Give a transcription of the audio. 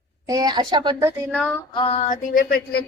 हे अशा पद्धतीनं दिवे पेटले.